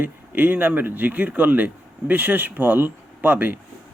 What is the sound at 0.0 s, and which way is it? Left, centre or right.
Speech, right.